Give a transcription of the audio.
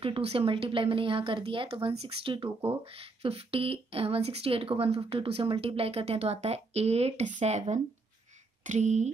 2 से मल्टीप्लाई मैंने यहाँ कर दिया है, तो 162 को 168 को 152 से मल्टीप्लाई करते हैं तो आता है 873।